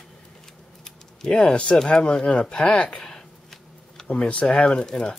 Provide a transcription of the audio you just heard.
Yeah, instead of having it in a pack, I mean, instead of having it in a